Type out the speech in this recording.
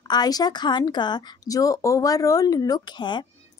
आयशा खान का जो overall look है।